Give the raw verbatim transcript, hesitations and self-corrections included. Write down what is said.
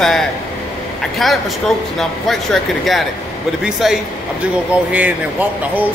I counted my strokes and I'm quite sure I could have got it. But to be safe, I'm just gonna go ahead and walk the whole